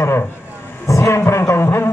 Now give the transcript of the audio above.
Siempre en conjunto.